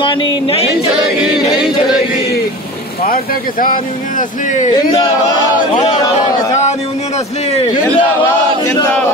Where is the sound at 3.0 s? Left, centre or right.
Left.